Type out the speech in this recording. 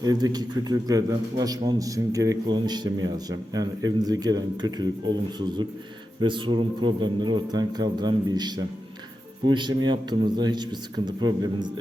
Evdeki kötülüklerden ulaşmanız için gerekli olan işlemi yazacağım. Yani evinize gelen kötülük, olumsuzluk ve sorun problemleri ortadan kaldıran bir işlem. Bu işlemi yaptığımızda hiçbir sıkıntı probleminiz